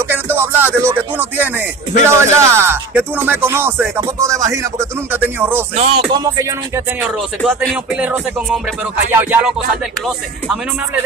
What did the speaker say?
Que no te voy a hablar de lo que tú no tienes. Mira, verdad, que tú no me conoces, tampoco de vagina, porque tú nunca has tenido roce. No, ¿cómo que yo nunca he tenido roce? Tú has tenido pila de roce con hombres, pero callado, ya loco, sal del closet. A mí no me hables.